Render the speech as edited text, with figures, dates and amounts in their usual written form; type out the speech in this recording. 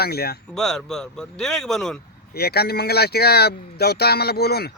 चांगल्या. बर बर बर, देऊया की बनवून. एखादी मंगलाष्टिका दवता आम्हाला बोलून.